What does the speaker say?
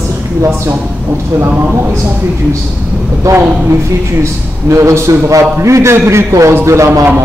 Circulation entre la maman et son fœtus. Donc le fœtus ne recevra plus de glucose de la maman.